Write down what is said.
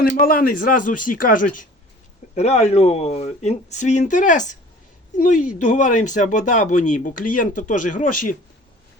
Не маланить, зразу всі кажуть реально свій інтерес. Ну і договарюємося або да, або ні, бо клієнт то теж гроші.